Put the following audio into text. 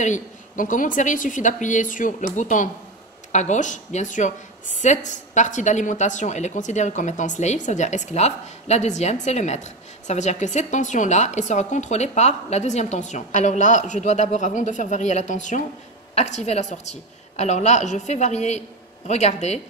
Donc en mode série, il suffit d'appuyer sur le bouton à gauche. Bien sûr, cette partie d'alimentation, elle est considérée comme étant slave, ça veut dire esclave. La deuxième, c'est le maître. Ça veut dire que cette tension-là, elle sera contrôlée par la deuxième tension. Alors là, je dois d'abord, avant de faire varier la tension, activer la sortie. Alors là, je fais varier, regardez.